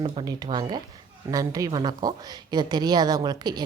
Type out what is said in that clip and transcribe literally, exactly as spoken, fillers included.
பண்ணிட்டு வாங்க. நன்றி, வணக்கம். இதை தெரியாதவங்களுக்கு.